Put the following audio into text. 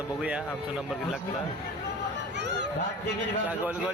बघूया आमचा नंबर किती लागला. गोल गोल.